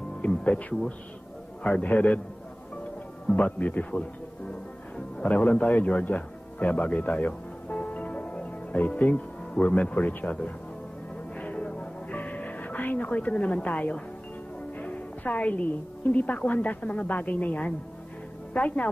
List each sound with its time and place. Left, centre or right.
0.3 s speech: left
3.3 s speech: left
5.3 s speech: left
11.3 s music: left
13.1 s speech: left
14.8 s music: left
16.1 s speech: left